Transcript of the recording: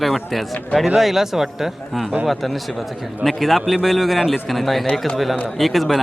काय वाटतंय आज? गाडी राहील असं वाटतं. बघू आता नशिबाचा खेळ. नक्कीच. आपले बैल वगैरे आणलेत का नाही? नाही, एकच बैल आणला. एकच बैल.